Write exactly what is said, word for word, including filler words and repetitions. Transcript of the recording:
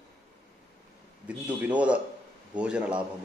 విందు వినోద భోజన లాభము.